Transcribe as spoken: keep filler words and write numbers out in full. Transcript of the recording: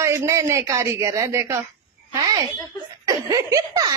नए नए कारीगर है, देखो है।